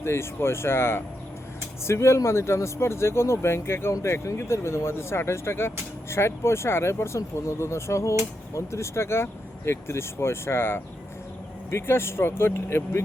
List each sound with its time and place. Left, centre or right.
0.0 s speech: left